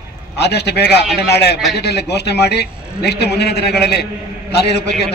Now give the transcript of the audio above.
ಆದಷ್ಟು ಬೇಗ, ಅಂದರೆ ನಾಳೆ ಬಜೆಟಲ್ಲಿ ಘೋಷಣೆ ಮಾಡಿ ನೆಕ್ಸ್ಟ್ ಮುಂದಿನ ದಿನಗಳಲ್ಲಿ ಕಾರ್ಯರೂಪಕ್ಕೆ.